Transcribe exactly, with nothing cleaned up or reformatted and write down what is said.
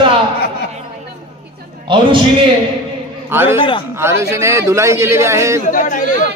आरुषीने. आरु- आरुषीने धुलाई केलेली आहे.